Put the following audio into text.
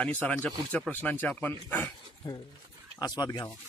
आणि सरांच्या पुढच्या प्रश्नांचे आपण आस्वाद घ्यावा.